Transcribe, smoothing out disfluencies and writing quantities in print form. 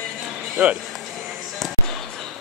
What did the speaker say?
Good.